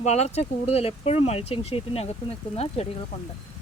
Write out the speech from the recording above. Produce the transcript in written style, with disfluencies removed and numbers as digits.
വളർച്ച കൂടുതൽ എപ്പോഴും മൾച്ചിങ് ഷീറ്റിനകത്ത് നിൽക്കുന്ന ചെടികൾക്കുണ്ട്.